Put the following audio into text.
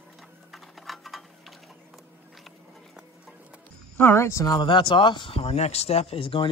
All right, so now that that's off, our next step is going